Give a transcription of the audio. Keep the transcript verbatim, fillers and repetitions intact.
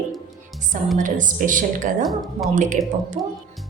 Summer special కదా మామిడికాయ పప్పు.